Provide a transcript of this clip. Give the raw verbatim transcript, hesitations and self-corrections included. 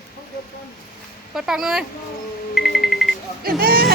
เปิดปากหน่อย